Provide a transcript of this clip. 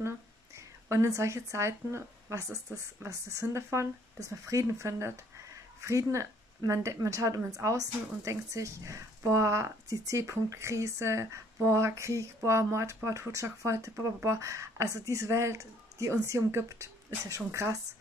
Und in solche Zeiten, was ist der Sinn davon? Dass man Frieden findet. Frieden, man schaut immer ins Außen und denkt sich, boah, die C-Punkt-Krise, boah, Krieg, boah, Mord, boah, Totschlag, Folter, boah, boah, boah. Also diese Welt, die uns hier umgibt, ist ja schon krass.